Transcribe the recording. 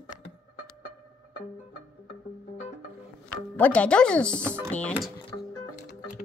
What, that doesn't stand.